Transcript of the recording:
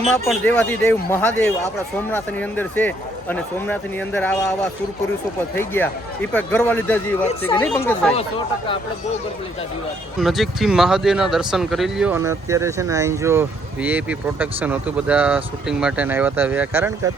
એમાં પણ દેવાધિદેવ મહાદેવ આપણા સોમનાથની અંદર છે અને સોમનાથની અંદર આવા આવા સુરપુરુષો પર થઈ ગયા, એ પણ ગર્વ લીધા જેવી વાત છે કે નહીં પંકજભાઈ? 100% આપણે બહુ ગર્વ લીધા જેવી વાત છે. નજીકથી મહાદેવના દર્શન કરી લ્યો. અને અત્યારે છે ને અહીં જો વીઆઈપી પ્રોટેક્શન હતું, બધા શૂટિંગ માટે આવ્યા હતા, કારણ કે.